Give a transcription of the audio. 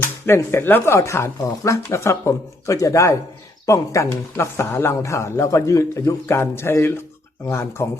เล่นเสร็จแล้วก็เอาถ่านออกนะครับผมก็จะได้ป้องกันรักษารังถ่านแล้วก็ยืดอายุการใช้งานของ